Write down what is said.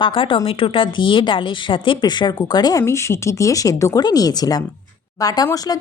পাকা টমেটোটা দিয়ে ডালের সাথে প্রেশার কুকারে আমি সিটি দিয়ে সেদ্ধ করে নিয়েছিলাম। বাটা মশলার।